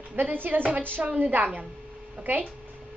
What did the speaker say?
Będę cię nazywać Szalony Damian, okej?